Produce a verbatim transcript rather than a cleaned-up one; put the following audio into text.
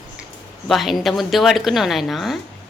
బా, ఎంత ముద్దు పడుకున్నావు నాయనా.